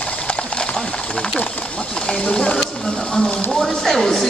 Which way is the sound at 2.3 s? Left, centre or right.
Left.